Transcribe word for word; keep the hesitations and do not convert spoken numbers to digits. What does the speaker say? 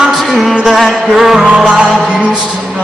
To that girl I used to know.